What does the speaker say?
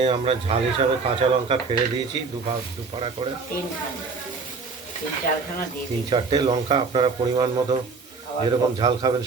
আমরা ঝাল হিসাবে কাঁচা লঙ্কা ফেলে দিয়েছি দুফাড়া করে, তিন চারখানা দিয়ে তিন চারটে লঙ্কা, আপনারা পরিমাণ মতো যেরকম ঝাল খাবেন।